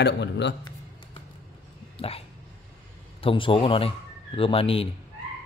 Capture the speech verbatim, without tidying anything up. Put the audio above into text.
Động vào được nữa. Đây, thông số của nó đây, Germany này.